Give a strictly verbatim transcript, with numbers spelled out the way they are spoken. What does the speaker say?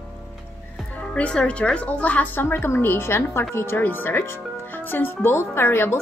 Researchers also have some recommendation for future research. Since both variables